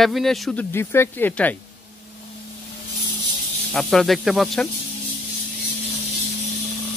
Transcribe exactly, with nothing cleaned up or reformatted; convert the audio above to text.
ক্যাবিনের শুধু ডিফেক্ট এটাই, আপনারা দেখতে পাচ্ছেন।